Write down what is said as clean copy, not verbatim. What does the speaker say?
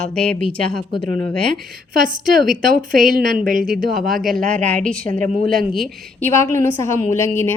ಯಾವುದೇ ಬೀಜ ಹಾಕಿದ್ರೂ first without fail ನಾನು ಬೆಳೆದಿದ್ದು ಅವಾಗೆಲ್ಲ ರ್ಯಾಡಿಶ್, ಅಂದರೆ ಮೂಲಂಗಿ. ಇವಾಗ್ಲೂ ಸಹ ಮೂಲಂಗಿನೇ.